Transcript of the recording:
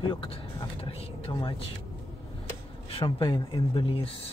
Puked after too much champagne in Belize.